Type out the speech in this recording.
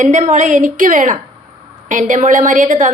എന്റെ മോളെ എനിക്ക് വേണം. എന്റെ മോളെ മര്യാദ.